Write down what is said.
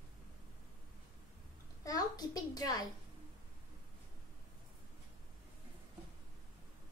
Now keep it dry.